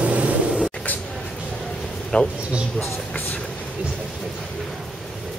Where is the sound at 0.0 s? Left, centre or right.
Right.